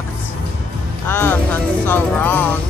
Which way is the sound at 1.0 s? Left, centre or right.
Centre.